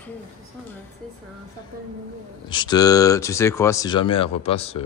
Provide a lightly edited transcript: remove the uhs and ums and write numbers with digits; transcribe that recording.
Tu sais quoi, si jamais elle repasse,